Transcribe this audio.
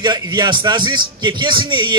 διαστάσεις και ποιες είναι οι